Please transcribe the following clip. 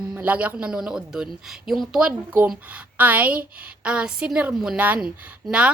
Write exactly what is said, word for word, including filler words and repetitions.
Lagi ako nanonood dun. Yung Tuwadcom ay uh, sinermonan ng